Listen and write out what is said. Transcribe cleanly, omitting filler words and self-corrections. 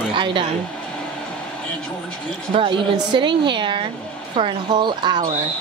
Are you done? Bro, you've been sitting here for a whole hour.